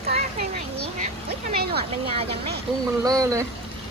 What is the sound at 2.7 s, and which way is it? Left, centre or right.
Speech, centre.